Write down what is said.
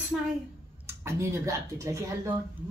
معي. أمينة برقبتك لكي هاللون.